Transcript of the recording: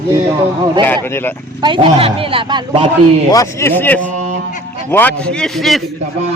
พี่น้องเฮาเด้อ จาดไปนี่แหละ ไปสถานนี่แหละบ้านลุง บาดนี้ What is this? What is this?